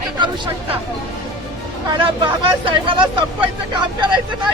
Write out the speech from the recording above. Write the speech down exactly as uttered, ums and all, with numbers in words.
करू शकता, पण बाबासाहेबाला संपवायचं काम करायचं नाही.